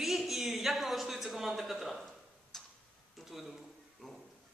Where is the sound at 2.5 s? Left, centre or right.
Centre.